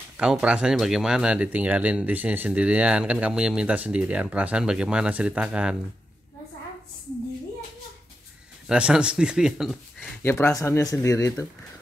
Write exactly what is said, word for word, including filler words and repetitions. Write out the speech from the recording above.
Kamu perasaannya bagaimana ditinggalin di sini sendirian? Kan kamu yang minta sendirian. Perasaan bagaimana, ceritakan. Perasaan sendirian lah. Perasaan sendirian. Ya perasaannya sendiri itu.